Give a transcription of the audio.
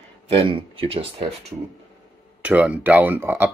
Then you just have to turn down or up.